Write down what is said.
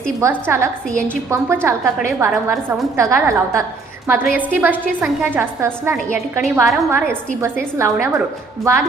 बस चालक CNG pump चालकाकडे वारंवार जाऊन तगादा लावतात. मात्र एसटी बसची संख्या जास्त असल्याने या ठिकाणी वारंवार एसटी बसेस लावण्यावरून वाद.